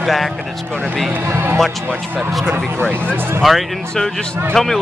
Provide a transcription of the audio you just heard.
Back, and it's going to be much, much better. It's going to be great. All right, and so just tell me a